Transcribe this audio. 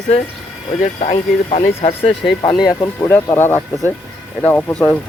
ওই যে টাঙ্কির পানি ছাড়ছে, সেই পানি এখন পড়ে তারা রাখতেছে, এটা অপচয়।